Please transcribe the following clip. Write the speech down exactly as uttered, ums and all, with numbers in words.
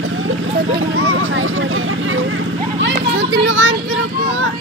Syuting mo. Syuting na kami pero po.